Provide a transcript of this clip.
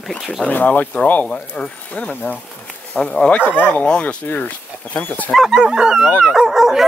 Pictures. I mean, I like they're all. Or wait a minute now. I like the one with the longest ears. I think it's him. They all got some pretty.